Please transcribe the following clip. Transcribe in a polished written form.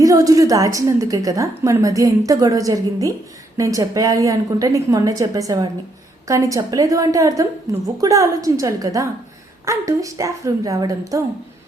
రోజులు దాచినందుకే కదా మన మధ్య ఇంత గొడవ జరిగింది. నేను చెప్పేయాలి అనుకుంటే నీకు మొన్నే చెప్పేసేవాడిని, కానీ చెప్పలేదు అంటే అర్థం నువ్వు కూడా ఆలోచించాలి కదా అంటూ స్టాఫ్ రూమ్ రావడంతో.